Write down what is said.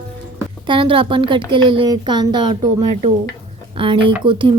त्यानंतर आपण कट केलेले कांदा, टोमॅटो आणि कोथिंबीर.